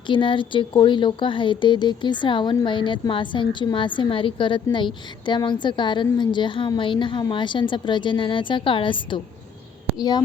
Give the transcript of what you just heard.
किनारचे कोळी लोकं आहे ते देखील श्रावण महिन्यात माशांची मासेमारी करत नाही. त्यामागचं कारण म्हणजे हा महिना हा माशांचा प्रजननाचा काळ असतो. या.